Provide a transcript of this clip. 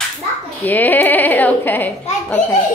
Yeah, okay.